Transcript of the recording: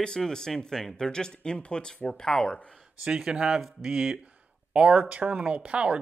Basically the same thing. They're just inputs for power. So you can have the R terminal power.